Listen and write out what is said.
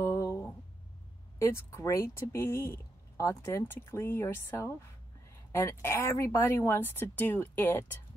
It's great to be authentically yourself, and everybody wants to do it.